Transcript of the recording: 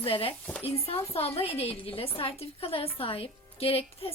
Üzere insan sağlığı ile ilgili sertifikalara sahip gerekli.